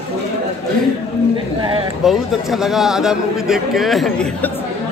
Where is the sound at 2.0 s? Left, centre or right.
Centre.